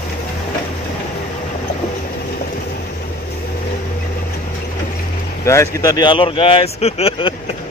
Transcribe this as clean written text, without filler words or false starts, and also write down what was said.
Guys, kita di Alor guys.